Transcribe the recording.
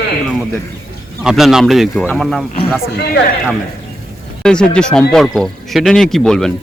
এগুলোর মধ্যে আর কি। আপনার নামটা দেখতে পারেন। আমার নাম রাসেল আহমেদ। বাংলাদেশের যে সম্পর্ক সেটা নিয়ে কি বলবেন?